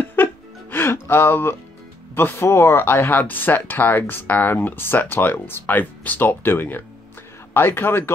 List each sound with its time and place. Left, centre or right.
0.0 s music: left
2.1 s speech: left